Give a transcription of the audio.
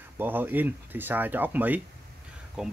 Bộ hở in thì xài cho ốc Mỹ, còn.